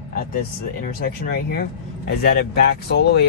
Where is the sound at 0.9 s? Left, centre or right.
Left.